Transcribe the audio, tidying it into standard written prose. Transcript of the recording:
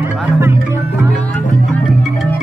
Mana?